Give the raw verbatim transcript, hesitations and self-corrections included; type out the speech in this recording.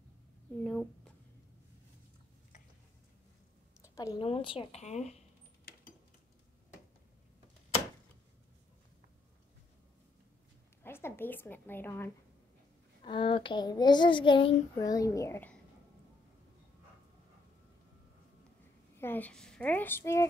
Nope. Buddy, no one's here, okay? Why is the basement light on? Okay, this is getting really weird. Guys, first we are